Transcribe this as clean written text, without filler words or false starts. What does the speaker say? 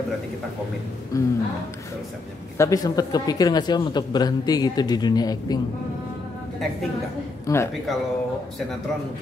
Berarti kita komit. Itu resepnya begitu. Tapi sempat kepikir nggak sih Om untuk berhenti gitu di dunia acting? Acting enggak. Enggak. Tapi kalau sinetron mungkin.